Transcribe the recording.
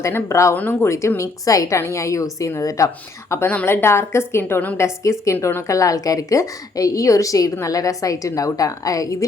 തന്നെ ബ്രൗണും കൂടിയിട്ട് മിക്സ് ആയിട്ടാണ് ഞാൻ യൂസ് ചെയ്യുന്നത് കേട്ടോ. അപ്പോൾ നമ്മൾ ഡാർക്ക് സ്കിൻ ടോണും ഡസ്കി സ്കിൻ ടോണും ഒക്കെ ഉള്ള ആൾക്കാർക്ക് ഈ ഒരു ഷെയ്ഡ് നല്ല രസമായിട്ടുണ്ടാവും കേട്ടോ. ഇതിൽ.